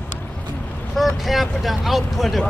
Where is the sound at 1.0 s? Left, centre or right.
Centre.